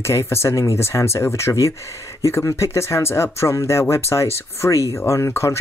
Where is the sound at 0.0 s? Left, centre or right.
Left.